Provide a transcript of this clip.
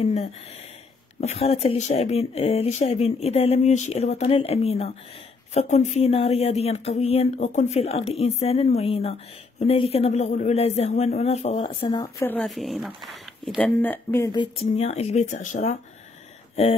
مفخرة لشعب إذا لم ينشئ الوطن الأمينة. فكن فينا رياضيا قويا، وكن في الأرض إنسانا معينا، هنالك نبلغ العلا زهوا ونرفع رأسنا في الرافعين. إذا من البيت 8 إلى البيت 10.